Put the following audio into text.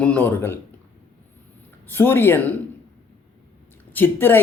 முன்னோர்கள். சூரியன் சித்திரை.